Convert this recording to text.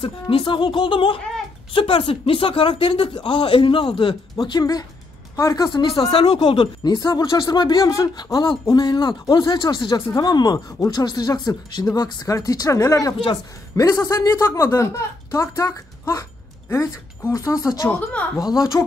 Nisa Hulk oldu mu? Evet. Süpersin. Nisa karakterini de eline aldı. Bakayım bir. Harikasın Nisa, sen Hulk oldun. Nisa bunu çalıştırmayı biliyor musun? Al al onu eline al. Onu sen çalıştıracaksın, tamam mı? Onu çalıştıracaksın. Şimdi bak Scary Teacher'a neler yapacağız. Melisa sen niye takmadın? Baba. Tak tak. Hah. Evet, korsan saçı. Oldu mu? Vallahi çok